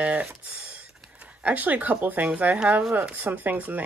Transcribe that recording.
Actually, a couple things. I have some things in the